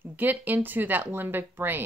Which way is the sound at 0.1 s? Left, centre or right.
Right.